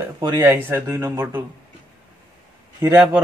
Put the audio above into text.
পঢ়ি আহিছা 2 নম্বৰটো। হীৰা।